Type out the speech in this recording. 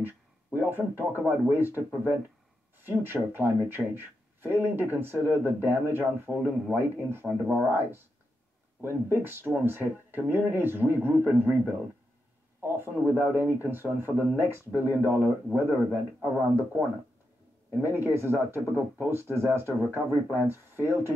We often talk about ways to prevent future climate change, failing to consider the damage unfolding right in front of our eyes. When big storms hit, communities regroup and rebuild, often without any concern for the next billion-dollar weather event around the corner. In many cases, our typical post-disaster recovery plans fail to